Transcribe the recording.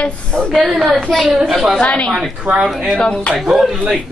Who doesn't know the chicken? That's why I said find a crowd of animals, like go in the lake.